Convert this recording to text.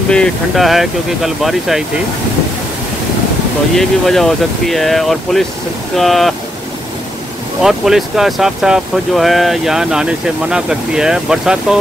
भी ठंडा है क्योंकि कल बारिश आई थी, तो ये भी वजह हो सकती है। और पुलिस का साफ साफ जो है यहाँ नहाने से मना करती है। बरसातों।